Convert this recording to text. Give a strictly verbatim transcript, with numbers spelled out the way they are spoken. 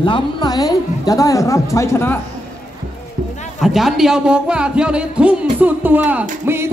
ลำไหนจะได้รับชัยชนะ อาจารย์เดียวบอกว่าเที่ยวนี้ทุ่มสุดตัวมี